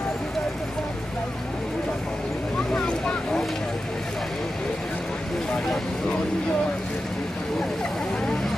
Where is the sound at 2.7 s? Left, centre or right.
Centre.